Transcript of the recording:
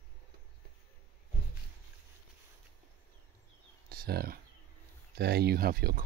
So there you have your